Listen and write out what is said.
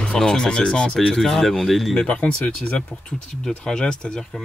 Non, c'est pas du tout utilisable en daily. Mais par contre, c'est utilisable pour tout type de trajet, c'est-à-dire que